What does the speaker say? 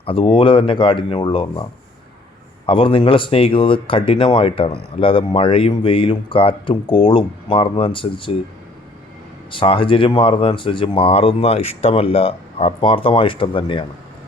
അതുപോലെ തന്നെ കാഠിന്യമുള്ള ഒന്നാണ്. അവർ നിങ്ങളെ സ്നേഹിക്കുന്നത് കഠിനമായിട്ടാണ്. അല്ലാതെ മഴയും വെയിലും കാറ്റും കോളും മാറുന്നതനുസരിച്ച്, സാഹചര്യം മാറുന്നതനുസരിച്ച് മാറുന്ന ഇഷ്ടമല്ല, ആത്മാർത്ഥമായ ഇഷ്ടം തന്നെയാണ്.